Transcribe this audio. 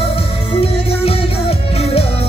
내가.